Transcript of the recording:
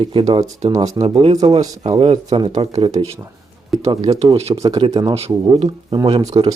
Ліквідація до нас наблизилась, але це не так критично. І так, для того, щоб закрити нашу угоду, ми можемо скористатися.